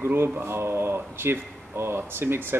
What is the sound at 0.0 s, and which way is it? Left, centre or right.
Speech, right.